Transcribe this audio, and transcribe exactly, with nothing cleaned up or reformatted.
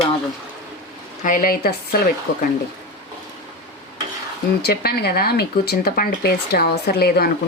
బాబు, హైలో అయితే అస్సలు పెట్టుకోకండి. చెప్పాను కదా మీకు చింతపండు పేస్ట్ అవసరం లేదు అనుకుంటే.